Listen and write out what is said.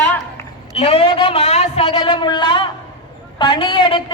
ലോകമാസകലമുള്ള പണിയെടുത്ത്.